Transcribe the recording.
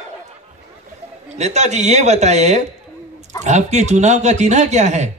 नेताजी, ये बताइए, आपकी चुनाव का चिन्ह क्या है?